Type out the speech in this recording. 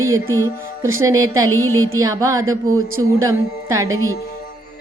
എത്തി കൃഷ്ണനെ തലയിലേറ്റി അപാദ ചൂടം തടവി.